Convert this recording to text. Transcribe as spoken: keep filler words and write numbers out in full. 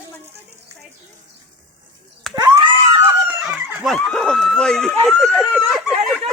అబ్బా, అబ్బా, ఇది.